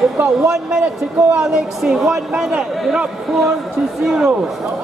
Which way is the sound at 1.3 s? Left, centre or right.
Centre.